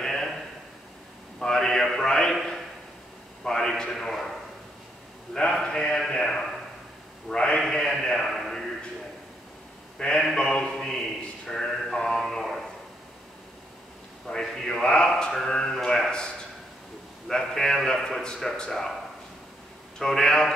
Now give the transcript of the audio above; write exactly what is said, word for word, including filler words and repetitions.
Hand, body upright, body to north. Left hand down, right hand down under your chin. Bend both knees, turn palm north. Right heel out, turn west. Left hand, left foot steps out. Toe down.